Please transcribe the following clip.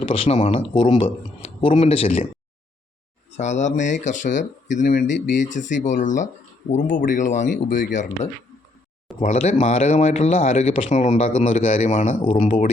പ്രശ്നമാണ് ഉറുമ്പിന്റെ ശല്യം. സാധാരണയായി കർഷകർ ഇതിനുവേണ്ടി BHSC പോലുള്ള ഉറുമ്പ് പൊടികൾ വാങ്ങി ഉപയോഗിക്കാറുണ്ട്. വളരെ മാരകമായിട്ടുള്ള ആരോഗ്യ പ്രശ്നങ്ങൾ ഉണ്ടാക്കുന്ന ഒരു കാര്യമാണ് ഉറുമ്പ് പൊടി.